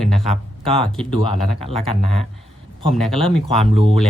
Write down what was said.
นะครับ ก็คิดดูเอาแล้วละกันนะฮะ ผมเนี่ยก็เริ่มมีความรู้